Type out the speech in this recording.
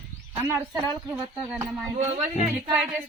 అన్నారు సెలవులకు నువ్వు వస్తావు కన్నా మా ఇంటికి. నీకు 5 డేస్.